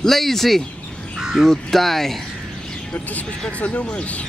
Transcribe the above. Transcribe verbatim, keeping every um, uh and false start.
Lazy! You will die. Your disrespects are numerous.